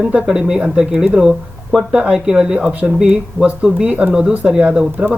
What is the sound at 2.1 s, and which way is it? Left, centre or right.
Speech, centre.